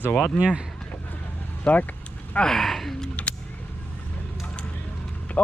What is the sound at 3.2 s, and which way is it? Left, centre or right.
Music, left.